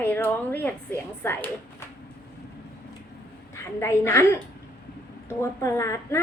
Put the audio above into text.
ร้องเรียกเสียงใส ทันใดนั้น ตัวประหลาด